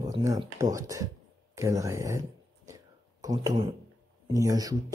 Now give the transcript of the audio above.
N'importe quel réel, quand on y ajoute.